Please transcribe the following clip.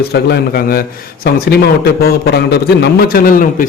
ஸ்ட்ரகிளாக இருக்காங்க. ஸோ அவங்க சினிமா விட்டு போக போகிறாங்கன்றத பற்றி நம்ம சேனல் நம்ம.